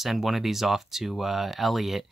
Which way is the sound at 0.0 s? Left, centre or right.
Centre.